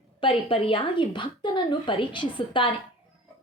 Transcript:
ಪರಿಪರಿಯಾಗಿ ಭಕ್ತನನ್ನು ಪರೀಕ್ಷಿಸುತ್ತಾನೆ.